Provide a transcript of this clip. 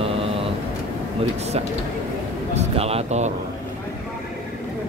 Meriksa eskalator.